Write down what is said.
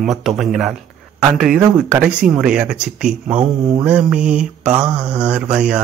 துவங்கினாள். அன்று இரவு கடைசி முறையாக சித்தி மௌனமே பார்வையா.